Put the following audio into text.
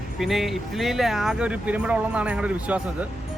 പിന്നെ ഇറ്റലിയിലെ ആകെ ഒരു പിരമിഡ് ഉള്ളതെന്നാണ് ഞങ്ങളുടെ ഒരു വിശ്വാസം ഇത്.